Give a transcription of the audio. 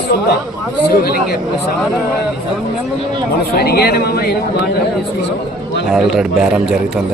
Already బేరం జరుగుతుంది.